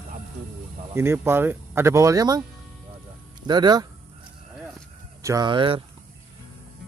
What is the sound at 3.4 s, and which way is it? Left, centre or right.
Speech, centre.